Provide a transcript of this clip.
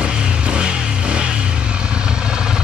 (no speech)